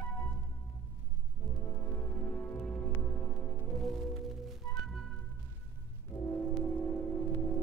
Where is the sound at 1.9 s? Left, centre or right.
Left.